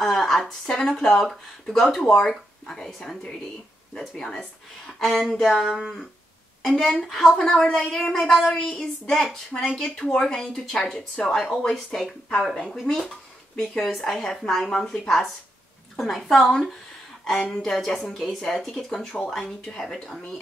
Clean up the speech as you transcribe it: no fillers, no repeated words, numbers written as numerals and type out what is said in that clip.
at 7 o'clock to go to work. Okay, 7:30, let's be honest. And then half an hour later my battery is dead. When I get to work I need to charge it. So I always take power bank with me because I have my monthly pass on my phone, and just in case ticket control, I need to have it on me.